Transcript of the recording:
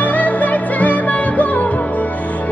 흔들지 말고.